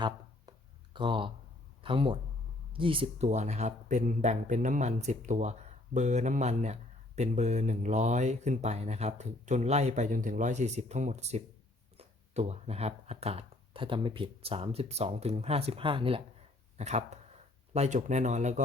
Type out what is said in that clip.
ครับ ก็ทั้งหมด 20 ตัวนะครับ เป็นแบ่งเป็นน้ำมัน 10 ตัว เบอร์น้ำมันเนี่ยเป็นเบอร์ 100 ขึ้นไปนะครับถึงจนไล่ไปจนถึง 140 ทั้งหมด 10 ตัวนะครับ อากาศถ้าจำไม่ผิด 32 ถึง 55 นี่แหละนะครับ ไล่จบแน่นอนแล้วก็